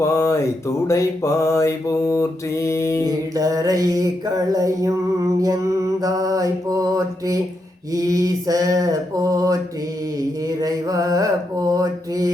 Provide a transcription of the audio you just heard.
பாய் துடைப்பாய் போற்றி. இடரை களையும் எந்தாய் போற்றி. ஈச போற்றி இறைவ போற்றி.